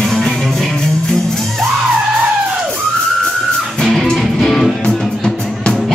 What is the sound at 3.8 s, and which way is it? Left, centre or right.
Music, centre.